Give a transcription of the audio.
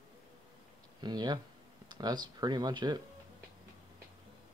And yeah, that's pretty much it.